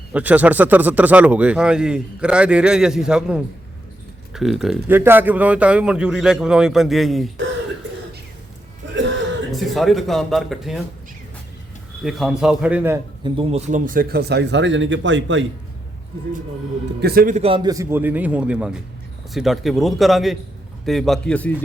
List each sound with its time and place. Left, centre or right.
0.1 s speech: centre
9.0 s a sound: right
9.5 s speech: centre
12.0 s a man's voice: centre; by 15.4 s right
17.0 s a man's voice: right; by 21.5 s centre